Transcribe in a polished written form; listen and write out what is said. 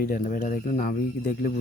বেটা দেখলে নাভি দেখলে।